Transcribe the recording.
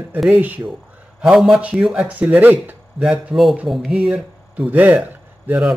Ratio, how much you accelerate that flow from here to there. There are